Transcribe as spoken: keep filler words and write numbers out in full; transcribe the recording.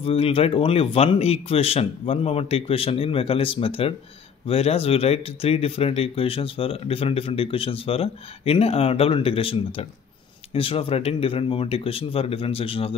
We will write only one equation, one moment equation in Macaulay's method, whereas we write three different equations for different different equations for in uh, double integration method, instead of writing different moment equation for different sections of the.